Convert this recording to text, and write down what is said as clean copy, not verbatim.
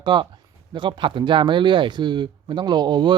แล้วก็ผลัดสัญญาณมาเรื่อยๆ คือมันต้อง roll over.